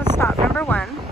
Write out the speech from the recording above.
Stop number one.